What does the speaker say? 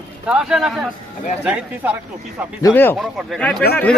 আসেন আসেন। জাহিদ, পিস আরেকটু পিছা পিছা। ঢুকে যাও। বড় কর জায়গা। তুমি।